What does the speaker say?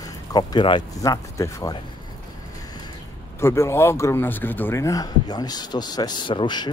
Copyright, znate te fore. To je bila ogromna zgradurina i oni su to sve srušili.